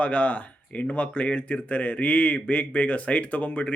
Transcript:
ಆಗ ಹೆಣ್ಮಕ್ಳು ಹೇಳ್ತಿರ್ತಾರೆ, ರೀ ಬೇಗ ಬೇಗ ಸೈಟ್ ತೊಗೊಂಬಿಡ್ರಿ.